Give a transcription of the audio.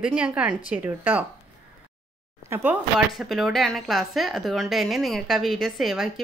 ഞാൻ കാണിച്ചു തരും കേട്ടോ. അപ്പോൾ വാട്സപ്പിലൂടെയാണ് ക്ലാസ്, അതുകൊണ്ട് തന്നെ നിങ്ങൾക്ക് ആ വീഡിയോ സേവാക്കി.